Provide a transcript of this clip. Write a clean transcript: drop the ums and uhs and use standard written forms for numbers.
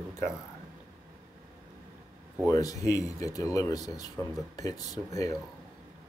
God. For it is he that delivers us from the pits of hell.